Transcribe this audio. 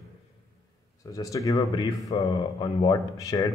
So just to give a brief on what shared